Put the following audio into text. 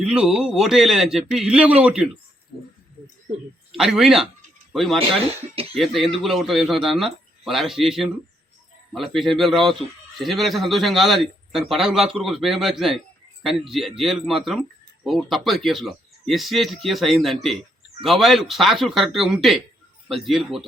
ఇల్లు ఓటేయలేదని చెప్పి ఇల్లే కూడా కొట్టిండు. అడిగి పోయినా పోయి మాట్లాడి ఎందుకు కూడా కొడతావు, ఏం సంగతి అన్న, వాళ్ళు అరెస్ట్ చేసిండ్రు. మళ్ళీ పేషెంట్ బిల్ రావచ్చు. పేషెంట్ బిల్ వస్తే సంతోషం కాదు అది, దాన్ని పటాకులు కాచుకుని కొంచెం పేషెంట్ బిల్ వచ్చిందని. కానీ జైలుకు మాత్రం పోవు తప్పదు కేసులో. SC ST case అయిందంటే గవాయిలు సాక్షులు కరెక్ట్గా ఉంటే వాళ్ళు జైలు పోతారు.